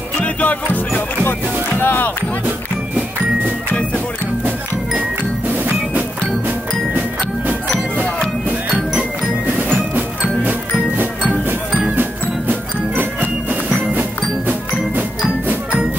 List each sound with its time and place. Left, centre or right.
0.2 s music: left
5.6 s music: right
11.0 s music: right